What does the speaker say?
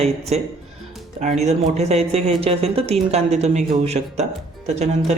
साईजचे, आणि जर मोठे साईजचे घ्यायचे असेल तर 3 कांदे तुम्ही घेऊ शकता. त्याच्यानंतर.